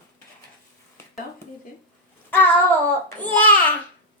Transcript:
Aferin. Oh, yeah.